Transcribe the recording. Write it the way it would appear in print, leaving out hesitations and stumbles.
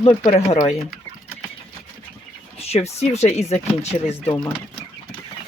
Перегорає, що всі вже і закінчились вдома.